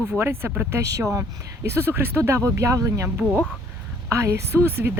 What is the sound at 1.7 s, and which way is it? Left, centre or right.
Speech, right.